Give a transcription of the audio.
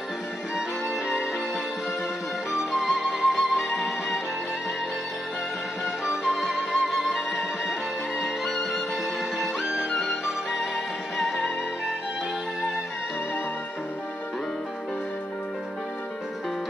(no speech)